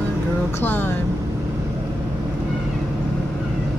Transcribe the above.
Girl, climb.